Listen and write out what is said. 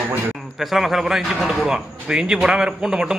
ஸ்பெஷலாக மசாலா போட்டால் இஞ்சி பூண்டு போடுவான். இப்போ இஞ்சி போடாமல் வேறு பூண்டு மட்டும்.